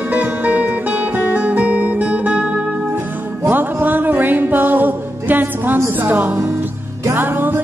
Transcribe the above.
Walk upon a rainbow, dance upon the stars. Got all the